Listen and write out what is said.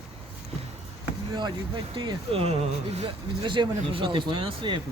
Блядь, їбать ти. Відвези мене, Ну що, ти пожалуйста. Повинен своє.